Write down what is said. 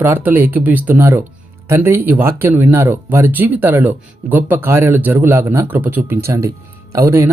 ప్రార్థనలు ఏకీభవిస్తున్నారో తండ్రి, ఈ వాక్యం విన్నారో వారి జీవితాలలో గొప్ప కార్యాలు జరుగులాగున కృప చూపించండి. అవునైనా.